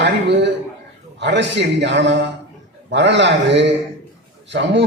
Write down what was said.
அறிவு, அரசியல் ஞானம், வரலாறு, சமூக.